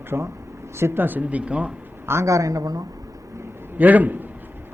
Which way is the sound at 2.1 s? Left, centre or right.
Right.